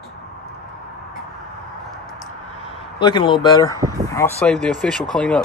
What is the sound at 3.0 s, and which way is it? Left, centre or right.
Speech, centre.